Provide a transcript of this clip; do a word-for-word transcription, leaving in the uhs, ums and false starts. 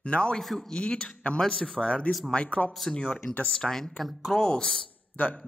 Now, if you eat emulsifier, these microbes in your intestine can cross the